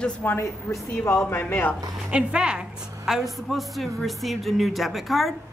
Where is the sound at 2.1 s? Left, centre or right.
Centre.